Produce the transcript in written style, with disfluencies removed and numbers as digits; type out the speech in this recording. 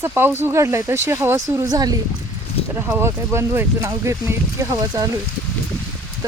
पाऊस उघडलाय तशी हवा सुरू झाली, तर हवा काही बंद व्हायचं नाव घेत नाही, इतकी हवा चालू आहे. तर.